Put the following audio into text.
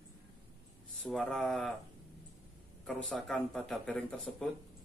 Suara kerusakan pada bearing tersebut.